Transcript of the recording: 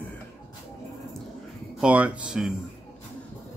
Parts and